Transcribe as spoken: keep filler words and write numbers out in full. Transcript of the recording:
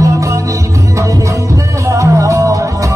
ପାନି।